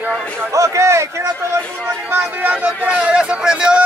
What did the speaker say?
Ok, quiero a todo el mundo animando y dando entrada. Ya se prendió.